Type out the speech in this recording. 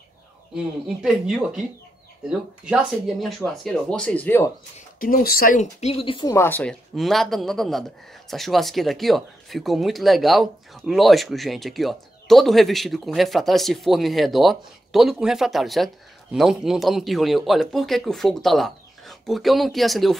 Um pernil aqui, entendeu? Já acendi a minha churrasqueira, ó. Vocês vê, ó, que não sai um pingo de fumaça, olha. Nada, nada, nada. Essa churrasqueira aqui, ó, ficou muito legal. Lógico, gente, aqui, ó, todo revestido com refratário, esse forno em redor, todo com refratário, certo? Não, não tá no tijolinho. Olha, por que que o fogo tá lá? Porque eu não quis acender o